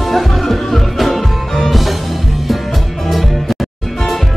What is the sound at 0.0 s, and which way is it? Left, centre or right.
Music, centre.